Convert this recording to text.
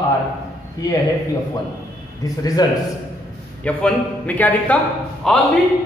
R, ये है F1। This results F1 में क्या दिखता? All the.